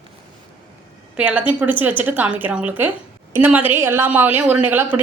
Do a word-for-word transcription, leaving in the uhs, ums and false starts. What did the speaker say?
இப்போ எல்லாத்தையும் பிடிச்சி வச்சுட்டு காமிக்கிறேன் உங்களுக்கு. இந்த மாதிரி எல்லா மாவுலேயும் உருண்டைகளாக பிடிச்சி.